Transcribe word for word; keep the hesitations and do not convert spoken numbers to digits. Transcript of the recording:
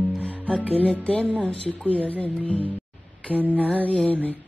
¿A qué le temo si cuidas de mí? Que nadie me